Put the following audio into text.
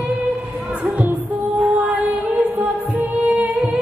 ช่างสวยสดสี